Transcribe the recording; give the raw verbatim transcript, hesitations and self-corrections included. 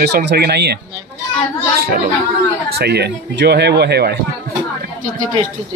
Restaurant सारखी नाही आहे. चलो, सही है, जो है वो है भाई. किती टेस्टी.